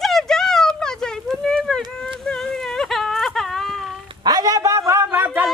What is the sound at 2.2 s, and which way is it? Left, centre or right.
Whimper, centre.